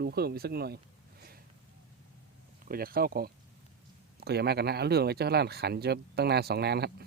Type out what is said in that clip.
ดูเพิ่มอีกสักหน่อย ก็จะเข้าก็ อย่ามากันนะเอาเรื่องเลยเจ้าล้านขันจะตั้งนานสองนานครับ